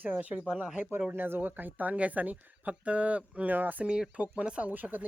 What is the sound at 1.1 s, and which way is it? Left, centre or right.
Speech, right.